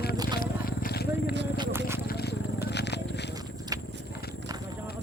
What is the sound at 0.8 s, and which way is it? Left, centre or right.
Vehicle, left.